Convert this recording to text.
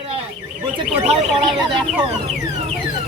বলছে কোথায় পড়াবে দেখো।